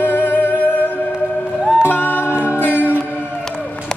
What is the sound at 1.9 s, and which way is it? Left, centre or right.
Music, left.